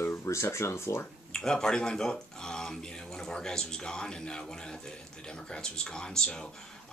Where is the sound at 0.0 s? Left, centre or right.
Left.